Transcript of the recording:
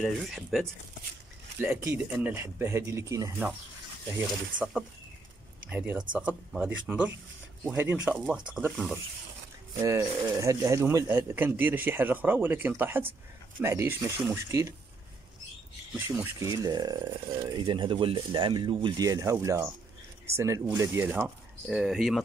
جوج حبات. الأكيد ان الحبة هذه اللي كاينه هنا فهي غادي تسقط، هذه غتسقط ما غاديش تنضج، وهذه ان شاء الله تقدر تنضج. هاد هما كانت دايرة شي حاجة أخرى ولكن طاحت، معليش ماشي مشكل، ماشي مشكل. إذا هذا هو العام الأول ديالها ولا السنة الأولى ديالها. هي ما.